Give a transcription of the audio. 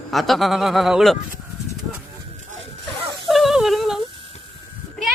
आता उडव.